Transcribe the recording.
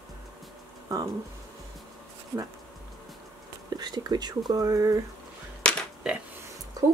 Matte lipstick, which will go there. Cool.